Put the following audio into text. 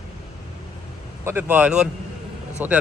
Quá tuyệt vời luôn. Số tiền.